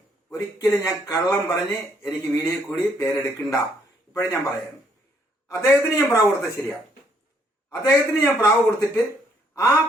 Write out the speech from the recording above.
ഒരിക്കലും ഞാൻ കള്ളം പറഞ്ഞ് എനിക്ക് വീഡിയോ കൂടി പേരെടുക്കണ്ട. ഇപ്പോഴും ഞാൻ പറയാം, അദ്ദേഹത്തിന് ഞാൻ പ്രാവ് കൊടുത്തത് ശരിയാണ്. അദ്ദേഹത്തിന് ഞാൻ പ്രാവ് കൊടുത്തിട്ട് ആ